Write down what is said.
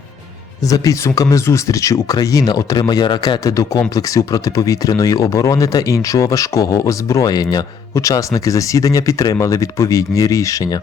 За підсумками зустрічі Україна отримає ракети до комплексів протиповітряної оборони та іншого важкого озброєння. Учасники засідання підтримали відповідні рішення.